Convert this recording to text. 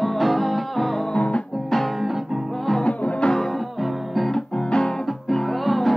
(no speech)